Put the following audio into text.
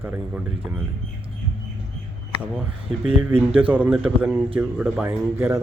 കറങ്ങിക്കൊണ്ടിരിക്കുന്നത്. അപ്പോൾ ഇപ്പോൾ ഈ വിൻഡോ തുറന്നിട്ടപ്പോൾ തന്നെ എനിക്ക് ഇവിടെ ഭയങ്കര